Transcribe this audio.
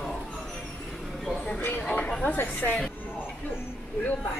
我想食聲，五六百。